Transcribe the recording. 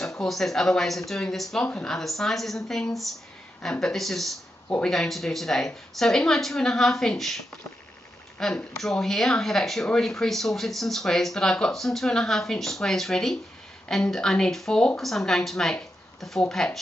Of course, there's other ways of doing this block and other sizes and things, but this is what we're going to do today. So in my 2.5 inch drawer here, I have actually already pre-sorted some squares, but I've got some 2.5 inch squares ready, and I need 4 because I'm going to make the 4-patch.